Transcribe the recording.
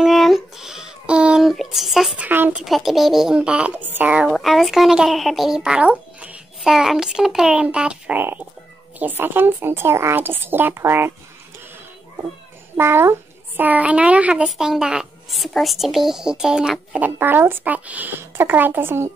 Room, and it's just time to put the baby in bed. So I was going to get her her baby bottle. So I'm just going to put her in bed for a few seconds until I just heat up her bottle. So I know I don't have this thing that's supposed to be heating up for the bottles, but Tocolyte doesn't